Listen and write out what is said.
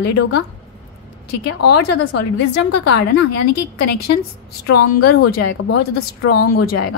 होगा, ठीक है, और ज़्यादा सॉलिड। विजडम का कार्ड है ना, यानी कि कनेक्शन स्ट्रॉन्गर हो जाएगा, बहुत ज़्यादा स्ट्रॉन्ग हो जाएगा।